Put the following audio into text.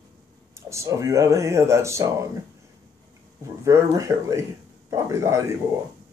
So if you ever hear that song, very rarely, probably not anymore.